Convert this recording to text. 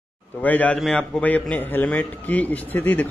तो गाइस आज मैं आपको भाई अपने हेलमेट की स्थिति दिखा।